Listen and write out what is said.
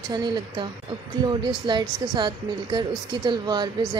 अच्छा नहीं लगता। अब क्लोडियस लाइट्स के साथ मिलकर उसकी तलवार पे।